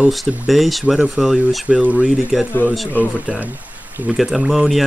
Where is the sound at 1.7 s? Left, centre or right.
Centre.